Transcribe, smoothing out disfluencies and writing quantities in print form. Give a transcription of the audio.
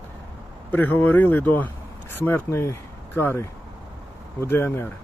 Приговорили до смертної кари в ДНР.